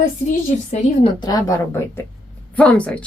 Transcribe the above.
Свіжі все рівно треба робити. Вам, зайчик.